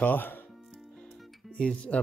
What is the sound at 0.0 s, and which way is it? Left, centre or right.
Speech, left.